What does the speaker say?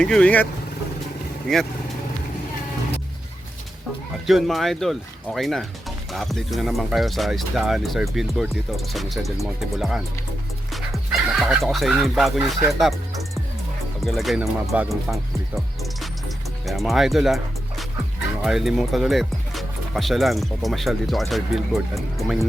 Thank you, ingat. Ingat. At yun mga idol, okay na. Na-update ko na naman kayo sa isdaan ni Sir Billboard dito sa San Jose del Monte, Bulacan. At napakita ko sa inyo yung bago niyang setup. Paglalagay ng mga bagong tank dito. Kaya mga idol ha, huwag niyo kalimutan ulit. Pasyalan o pumasyal dito kay Sir Billboard at kumain.